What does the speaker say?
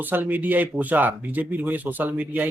Social মিডিয়ায় প্রচার, বিজেপির হয়ে সোশ্যাল মিডিয়ায়।